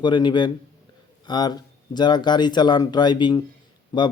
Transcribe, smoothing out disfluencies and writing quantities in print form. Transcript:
করে নেবেন। আর যারা গাড়ি চালান, ড্রাইভিং বা।